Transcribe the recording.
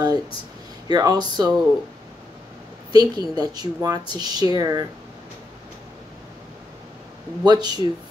But you're also thinking that you want to share what you've